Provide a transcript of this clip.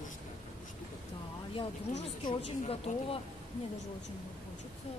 Штука. Да, я дружески очень готова. Мне даже очень хочется.